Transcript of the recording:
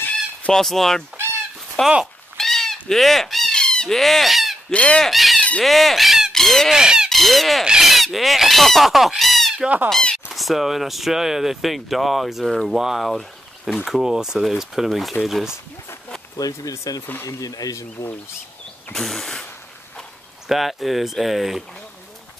False alarm. Oh! Yeah! Yeah! Yeah! Yeah! Yeah! Yeah! Yeah! Oh, God! So in Australia, they think dogs are wild and cool, so they just put them in cages. Believed to be descended from Indian Asian wolves. That is a